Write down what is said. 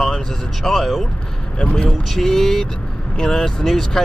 Times as a child, and we all cheered, you know, as the news came.